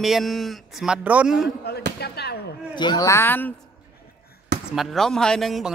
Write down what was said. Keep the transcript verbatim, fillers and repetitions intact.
មានស្មាត់រុនជាងឡានស្មាត់រំហើយនឹង។